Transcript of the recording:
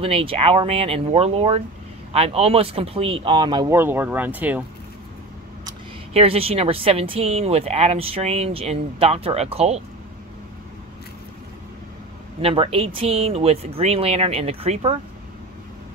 Age Hourman and Warlord. I'm almost complete on my Warlord run, too. Here's issue number 17 with Adam Strange and Dr. Occult. Number 18 with Green Lantern and the Creeper.